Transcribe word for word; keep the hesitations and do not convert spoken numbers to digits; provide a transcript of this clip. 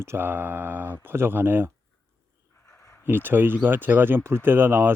쫙 퍼져가네요. 이 저희가 제가 지금 불때다 나와.